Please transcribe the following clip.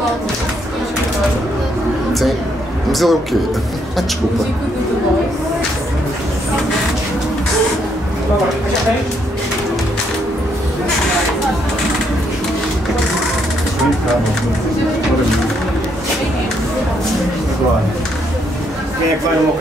Sim. Mas ele é o quê? Desculpa. Agora, quem é que vai no meu